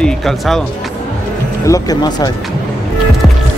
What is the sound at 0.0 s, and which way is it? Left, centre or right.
Speech, centre.